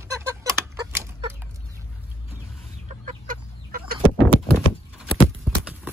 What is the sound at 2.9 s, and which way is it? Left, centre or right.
Chicken, right.